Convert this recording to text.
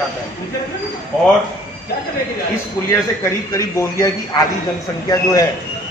आता है। और इस पुलिया से करीब करीब गोंदिया की आधी जनसंख्या जो है।